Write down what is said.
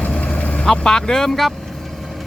เอาปากเดิมครับ